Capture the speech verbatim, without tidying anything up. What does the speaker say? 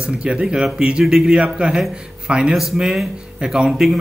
किया, ठीक है। अगर पीजी डिग्री आपका है फाइनेंस में, अकाउंटिंग।